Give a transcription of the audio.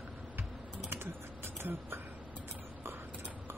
Так.